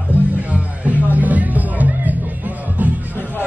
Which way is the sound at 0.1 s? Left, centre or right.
Right.